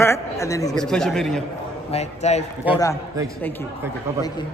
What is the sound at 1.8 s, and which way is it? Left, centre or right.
Speech, centre.